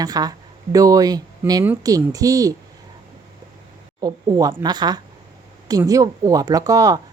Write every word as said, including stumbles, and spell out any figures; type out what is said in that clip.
นะคะ โดยเน้นกิ่งที่ อวบๆนะคะ กิ่งที่อวบๆแล้วก็